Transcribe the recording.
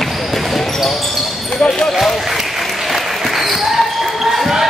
There you go.